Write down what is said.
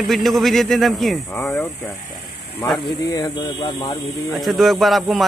पीटने को भी देते हैं धमकी? हाँ, और क्या, मार भी दिए हैं, दो एक बार मार भी दिए। अच्छा, दो एक बार आपको मार।